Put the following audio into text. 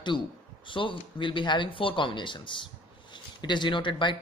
2. So we'll be having 4 combinations. It is denoted by